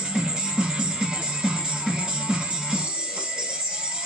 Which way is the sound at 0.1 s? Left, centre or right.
Centre.